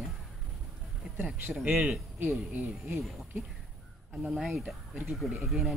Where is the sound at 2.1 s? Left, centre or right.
Right.